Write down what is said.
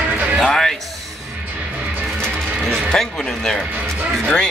Nice. There's a penguin in there. He's green.